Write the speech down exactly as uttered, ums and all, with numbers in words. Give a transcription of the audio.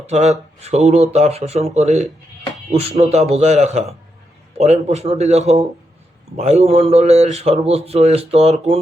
অর্থাৎ সৌর তাপ শোষণ করে উষ্ণতা বজায় রাখা। পরের প্রশ্নটি দেখো, বায়ুমণ্ডলের সর্বোচ্চ স্তর কোন?